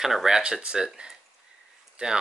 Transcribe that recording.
Kind of ratchets it down.